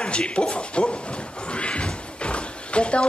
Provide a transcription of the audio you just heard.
Por favor. Então,